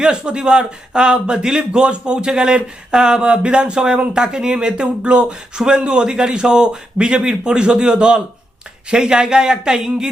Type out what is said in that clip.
বৃহস্পতিবার দিলীপ ঘোষ পৌঁছে গেলেন বিধানসভা এবং তাকে নিয়ে মেতে উঠল শুভেন্দু অধিকারী সহ বিজেপির পরিষদীয় দল। সেই জায়গায় একটা ইঙ্গিত।